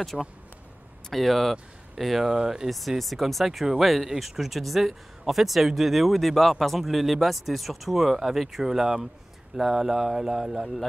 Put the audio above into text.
Tu vois. Et c'est comme ça que, ouais, et ce que je te disais, en fait, il y a eu des hauts et des bas. Par exemple, les bas, c'était surtout avec la